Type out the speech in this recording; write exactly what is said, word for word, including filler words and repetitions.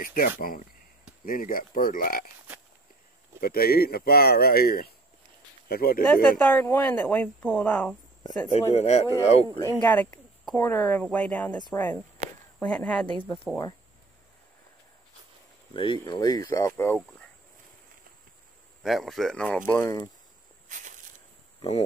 Step on it. Then you got fertilized. But they eating the fire right here. That's what they're doing. That's the third one that we've pulled off. Since we, They doing that to the okra. Even got a quarter of a way down this road. We hadn't had these before. They eating the leaves off the okra. That one's sitting on a bloom. I'm gonna